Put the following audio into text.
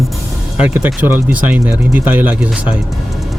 Architectural designer, hindi tayo lagi sa site.